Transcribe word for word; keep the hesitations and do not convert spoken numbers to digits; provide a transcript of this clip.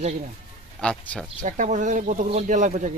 কিনা। আচ্ছা আচ্ছা। একটা বছর গত কুরবানি দেড় লাখ বেচা।